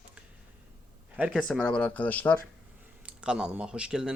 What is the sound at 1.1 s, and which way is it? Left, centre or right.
Speech, centre.